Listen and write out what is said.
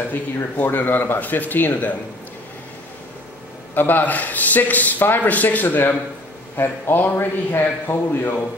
I think he reported on about 15 of them. About 5 or 6 of them had already had polio.